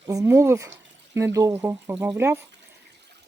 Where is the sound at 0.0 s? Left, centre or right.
Centre.